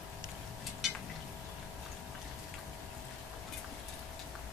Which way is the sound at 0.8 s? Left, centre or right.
Centre.